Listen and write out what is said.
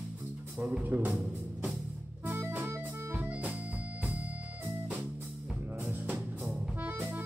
Frog a toad in an ice cream cone.